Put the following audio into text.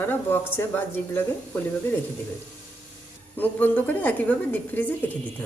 বক্সে বা জিপলকে পলিব্যাগে রেখে দেবেন। মুখ বন্ধ করে একইভাবে ডিপ ফ্রিজে রেখে দিতে হবে।